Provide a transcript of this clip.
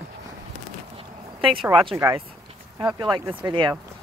Thanks for watching, guys. I hope you liked this video.